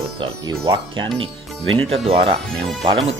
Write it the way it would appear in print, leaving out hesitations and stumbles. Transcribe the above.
స్తోత్రాలు. ఈ వాక్యాన్ని వినుట ద్వారా మేము బలము.